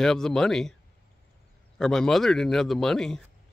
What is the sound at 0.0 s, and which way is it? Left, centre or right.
Speech, centre.